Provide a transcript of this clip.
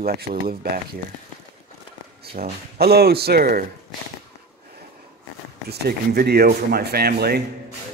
Who actually live back here. So, hello, sir. Just taking video for my family.